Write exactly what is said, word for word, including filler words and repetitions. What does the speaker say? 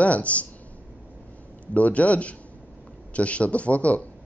Dance. Don't judge. Just shut the fuck up.